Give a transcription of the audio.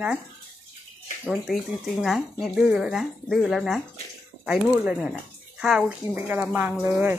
นะ โดนตีจริงๆนะเนี่ยดื้อแล้วนะดื้อแล้วนะ ไปนู่นเลยเนี่ยนะข้าวก็กินเป็นกะละมังเลย